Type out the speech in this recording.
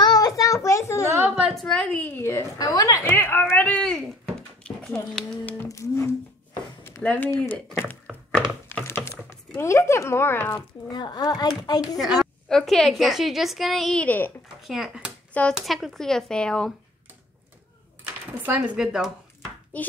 No, it's not whistling. No, but it's ready. I want to eat already. Okay. Let me eat it. We need to get more out. No, I just. Okay, I guess you're just going to eat it. Can't. So it's technically a fail. The slime is good though. You